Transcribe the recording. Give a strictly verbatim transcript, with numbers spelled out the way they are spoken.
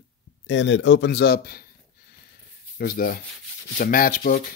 And it opens up. There's the, it's a matchbook.